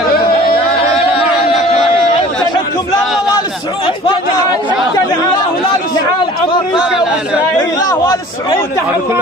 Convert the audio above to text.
الحكم لا وال السعود فقط، لله ولا للسعود، أمريكا وإسرائيل، لله وال السعود.